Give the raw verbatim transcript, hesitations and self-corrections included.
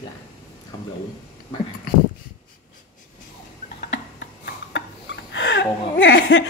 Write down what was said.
Là không cho uống, bắt ăn. Khôn không?